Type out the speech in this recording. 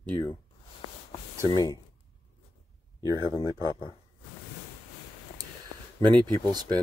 You to me, your Heavenly Papa. Many people spend